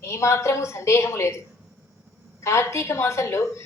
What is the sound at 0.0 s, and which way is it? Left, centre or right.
A woman's voice, left.